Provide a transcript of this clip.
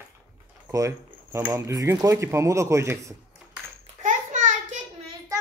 Koy. Tamam, düzgün koy ki pamuğu da koyacaksın. Kız mı erkek mi?